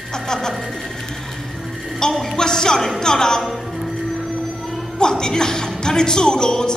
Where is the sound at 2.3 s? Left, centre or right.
Left.